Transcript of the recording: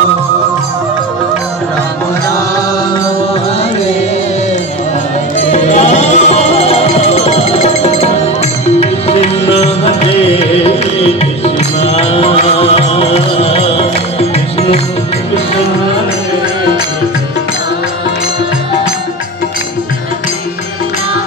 Rama Rama, Hare Hare. Krishna Hare Krishna, Krishna Krishna Hare.